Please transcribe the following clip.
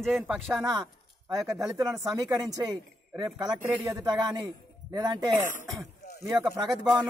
పక్షాన ఆ యొక్క దళితులను సమీకరించి రేపు కలెక్టరేట్ ఎదుట కానీ లేదంటే మీ యొక్క ప్రగతి భవన్.